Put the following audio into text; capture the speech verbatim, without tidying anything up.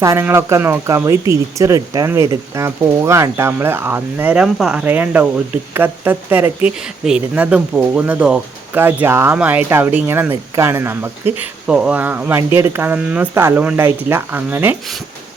സാധനങ്ങളൊക്കെ നോക്കാൻ പോയി തിരിച്ച് റിട്ടേൺ വരു പോകാൻ കേട്ടോ നമ്മൾ. അന്നേരം പറയണ്ട, ഒടുക്കത്തെ തിരക്ക്, വരുന്നതും പോകുന്നതും ഒക്കെ ജാമായിട്ട് അവിടെ ഇങ്ങനെ നിൽക്കുകയാണ്. നമുക്ക് വണ്ടി എടുക്കാനൊന്നും സ്ഥലം ഉണ്ടായിട്ടില്ല. അങ്ങനെ.